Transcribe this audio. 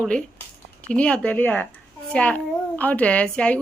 လေဒီနေ့ကတဲလေးကဆရာဟုတ်တယ်ဆရာကြီး။